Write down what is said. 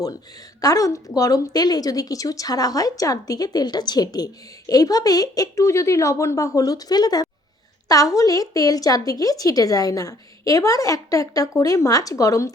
কারণ গরম তেলে যদি কিছু ছাড়া হয় চারদিকে তেলটা ছেটে। এইভাবে একটু যদি লবণ বা হলুদ ফেলে দেন তাহলে তেল চারদিকে ছিটে যায় না। এবার একটা একটা করে মাছ গরম।